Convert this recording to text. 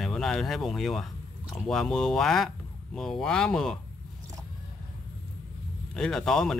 Bữa nay thấy buồn hiu à. Hôm qua mưa quá, mưa quá mưa. Ý là tối mình.